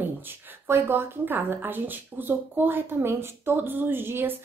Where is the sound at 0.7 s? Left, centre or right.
Right.